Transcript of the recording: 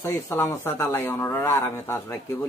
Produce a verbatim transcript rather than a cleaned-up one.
সহি সালামত সাথে আল্লাহ অনরা আরামে তাস রাখি।